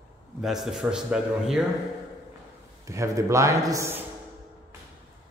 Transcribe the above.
That's the first bedroom here. They have the blinds.